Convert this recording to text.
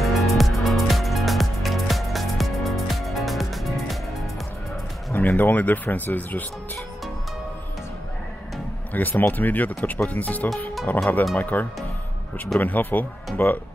I mean, the only difference is just, I guess, the multimedia, the touch buttons and stuff. I don't have that in my car, which would have been helpful, but